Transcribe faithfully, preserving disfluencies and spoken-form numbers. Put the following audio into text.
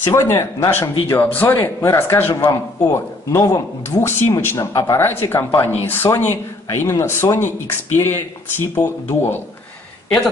Сегодня в нашем видеообзоре мы расскажем вам о новом двухсимочном аппарате компании Sony, а именно Sony Xperia Tipo Dual. Этот